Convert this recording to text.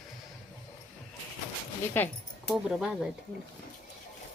हे काय खोबरं भाजायला ठेवलं.